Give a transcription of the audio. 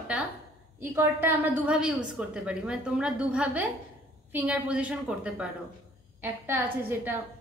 ই কর্ডটা আমরা দুভাবে ইউজ করতে পারি, মানে তোমরা দুভাবে ফিঙ্গার পজিশন করতে পারো। একটা আছে যেটা